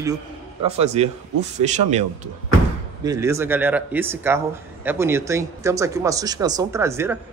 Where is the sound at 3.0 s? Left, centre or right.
Centre.